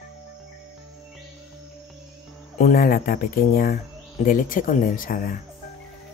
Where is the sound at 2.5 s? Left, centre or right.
Centre.